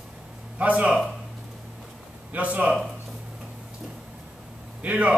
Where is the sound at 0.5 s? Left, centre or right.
Right.